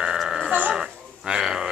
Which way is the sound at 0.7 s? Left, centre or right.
Centre.